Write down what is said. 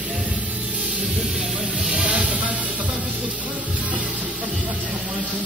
T'as pas un peu trop de frein?